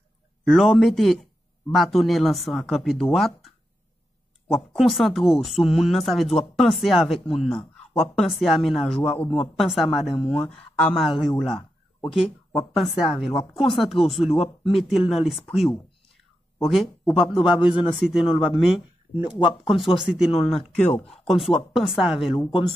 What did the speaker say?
Lè w mete batonè lans lan kanpe dwat, w ap konsantre w sou moun nan, sa vle di w ap panse avèk moun nan. W ap panse a mennaj ou a oubyen w ap panse a madanm ou an, a mari w la. Ok, w ap panse avè l, w ap konsantre w sou li, w ap mete l nan lespri w. Ok, ou pa bezwen nan site non l, men w ap kòmsi w ap site non l nan kè w, kòmsi w ap panse avè l, ou kòmsi.